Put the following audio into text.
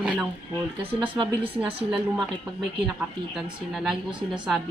Na ng pole. Kasi mas mabilis nga sila lumaki pag may kinakapitan sila. Lagi ko sinasabi.